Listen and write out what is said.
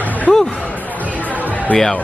Whew. We out.